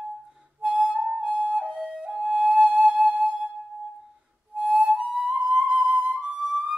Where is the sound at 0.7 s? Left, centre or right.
Centre.